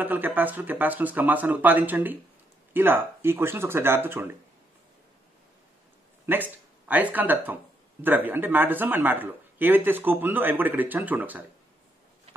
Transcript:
Capacitor capacitance కమాసాన్ని ఉత్పాదించండి. ఇలా ఈ questions ఒకసారి జాగ్రత్త చూడండి. నెక్స్ట్ అయస్కాంతత్వం ద్రవ్యం అంటే మ్యాగ్నెటిజం అండ్ మ్యాటర్లో ఏవైతే స్కోప్ ఉందో అవి కూడా ఇక్కడ ఇచ్చాను చూడండి ఒకసారి.